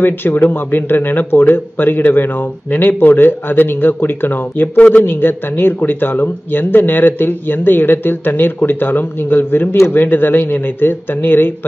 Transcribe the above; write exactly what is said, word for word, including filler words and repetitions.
நிறைவேற்றிவிடும் அப்படின்ற நினைப்போடு பருகிட வேணும். நினைப்போடு அதை நீங்க குடிக்கணும். எப்போது நீங்க தண்ணீர் குடித்தாலும், எந்த நேரத்தில் எந்த இடத்தில் தண்ணீர் குடித்தாலும் நீங்கள் விரும்பிய வேண்டுதலை நினைத்து தண்ணீரை.